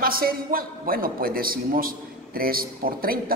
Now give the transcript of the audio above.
Va a ser igual. Bueno, pues decimos 3 por 30.